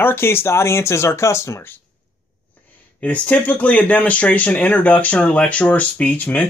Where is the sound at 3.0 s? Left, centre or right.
Centre.